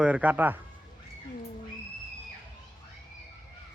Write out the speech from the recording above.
এর কাটা।